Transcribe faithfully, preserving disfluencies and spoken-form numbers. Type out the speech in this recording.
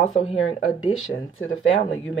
Also hearing addition to the family. You may